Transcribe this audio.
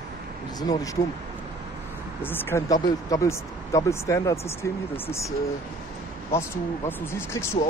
Und die sind auch nicht dumm. Das ist kein Double Standard System hier. Das ist, was du siehst, kriegst du.